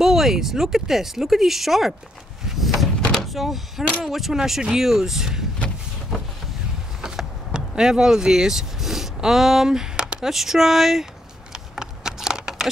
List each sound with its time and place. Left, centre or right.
0.0 s speech: centre
2.4 s a sound: centre
3.3 s speech: centre
7.0 s vehicle: centre
10.3 s speech: centre
11.5 s computer keyboard: centre